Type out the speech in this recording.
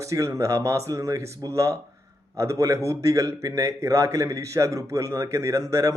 നിന്ന്, ഹമാസിൽ നിന്ന്, ഹിസ്ബുല്ല, അതുപോലെ ഹൂത്തികൾ, പിന്നെ ഇറാഖിലെ മിലീഷ്യ ഗ്രൂപ്പുകളിൽ നിന്നൊക്കെ നിരന്തരം.